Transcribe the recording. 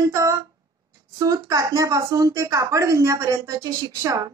सूत कातण्यापासून ते कापड विणण्यापर्यंतचे शिक्षण.